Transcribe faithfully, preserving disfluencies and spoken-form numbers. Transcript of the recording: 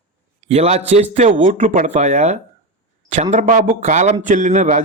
ఇలా చేస్తే ఓట్లు పడతాయా? చంద్రబాబు కాలం చెల్లిన రాజ.